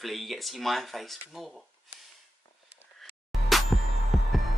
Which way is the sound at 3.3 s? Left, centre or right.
Centre.